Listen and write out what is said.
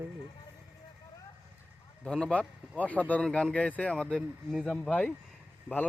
ধন্যবাদ, অসাধারণ গান গাইছে আমাদের নিজাম ভাই, ভালো।